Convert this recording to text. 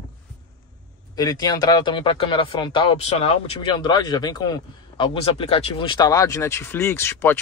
Ele tem a entrada também para câmera frontal, opcional, multimídia Android, já vem com alguns aplicativos instalados, Netflix, Spotify.